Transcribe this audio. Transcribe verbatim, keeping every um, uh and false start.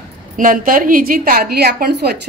नंतर ही जी तारली आपण स्वच्छ